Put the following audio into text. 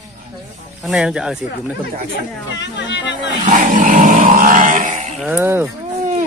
ข้างในมันจะอักเสบอยู่ไหมครับ เออ